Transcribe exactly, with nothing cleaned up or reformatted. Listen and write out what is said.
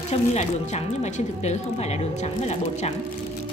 Trông như là đường trắng nhưng mà trên thực tế không phải là đường trắng mà là bột trắng.